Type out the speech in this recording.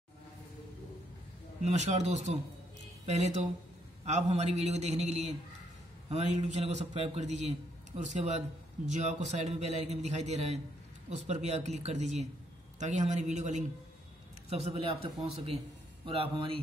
नमस्कार दोस्तों, पहले तो आप हमारी वीडियो को देखने के लिए हमारे यूट्यूब चैनल को सब्सक्राइब कर दीजिए और उसके बाद जो आपको साइड में बेल आइकन दिखाई दे रहा है उस पर भी आप क्लिक कर दीजिए ताकि हमारी वीडियो का लिंक सबसे पहले आप तक पहुंच सके और आप हमारी।